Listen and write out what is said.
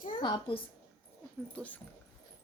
हा, पुस पुस.